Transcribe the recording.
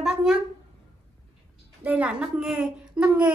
Bác nhé. Đây là nắp nghê. Nắp nghê.